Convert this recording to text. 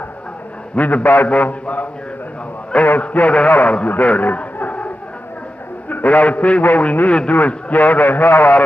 Read the Bible, and it'll scare the hell out of you. There it is. And I think what we need to do is scare the hell out of